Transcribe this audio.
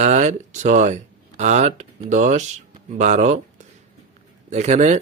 4, 6, 8, 10, 12। এখানে।